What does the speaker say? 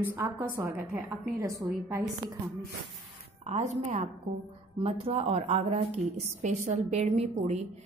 आपका स्वागत है अपनी रसोई बाई शिखा में। आज मैं आपको मथुरा और आगरा की स्पेशल बेड़मी पूड़ी